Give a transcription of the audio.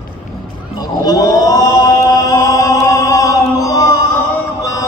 الله.